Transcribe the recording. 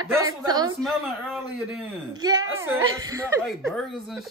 That's what I was smelling earlier then. Yeah. I said I smelled like burgers and